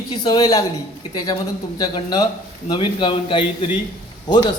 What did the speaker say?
सवय लागली की त्याच्यामधून तुमच्याकडनं नवीन नवीन काहीतरी होत असतं.